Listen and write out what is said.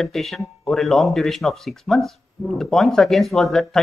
Over a long duration of 6 months. The points against was that